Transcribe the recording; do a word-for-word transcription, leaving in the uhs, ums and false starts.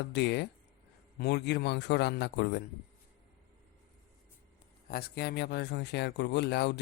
দিয়ে মুরগির মাংস রান্না করবেন। আজকে আমি আপনাদের সঙ্গে শেয়ার করব লাউ।